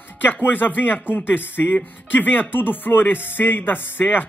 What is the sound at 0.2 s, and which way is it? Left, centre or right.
Speech, left.